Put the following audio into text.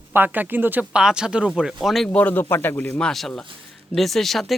পাক্কা কিন্তু হচ্ছে 5 হাতের উপরে, অনেক বড় দোপাট্টাগুলি মাশাআল্লাহ। ড্রেসের সাথে।